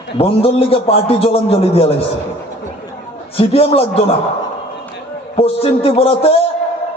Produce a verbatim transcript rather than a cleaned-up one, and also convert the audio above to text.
বন্ধুর লিগে পার্টি জলাঞ্জলি দিয়া লাগছে, সিপিএম লাগতো না। পশ্চিম ত্রিপুরাতে।